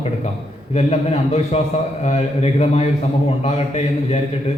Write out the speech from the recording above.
എടുക്കാം. ഇതെല്ലാം തന്നെ അന്ധവിശ്വാസ രഹിതമായ ഒരു സമൂഹം ഉണ്ടാകട്ടെ എന്ന് വിചാരിച്ചിട്ട്.